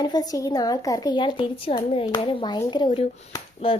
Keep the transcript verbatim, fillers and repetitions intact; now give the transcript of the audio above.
Manifest ചെയ്യുന്ന ആൾക്കാർക്ക് ഇയാൾ തിരിച്ചു വന്നു കഴിഞ്ഞാൽ ഭയങ്കര ഒരു.